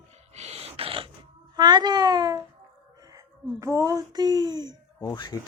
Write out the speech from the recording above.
আরে বৌদি। ও সেটা।